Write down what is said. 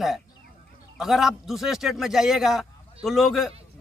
है। अगर आप दूसरे स्टेट में जाइएगा तो लोग।